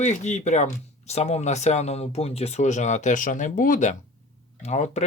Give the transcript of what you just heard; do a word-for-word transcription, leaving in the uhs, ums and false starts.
Дій прям в самому населеному пункті схоже на те, що не буде. А от.